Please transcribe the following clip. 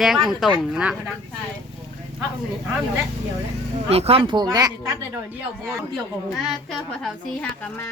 แดงองตรงนะ เอานี่เอาแหละเดียวแล้ว นี่ค่อมผูกแล้ว ตัดได้หน่อยเดียวบ่เดียวก็หู เธอพอเฒ่าซีหักกมา